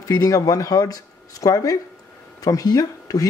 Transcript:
Feeding a 1 Hertz square wave from here to here.